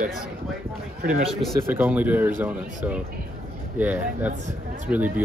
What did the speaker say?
That's pretty much specific only to Arizona. So yeah, it's really beautiful.